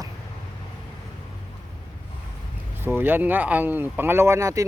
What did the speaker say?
So yan nga ang pangalawa natin.